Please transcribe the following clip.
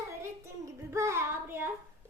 Öğrettiğim gibi bayağı buraya.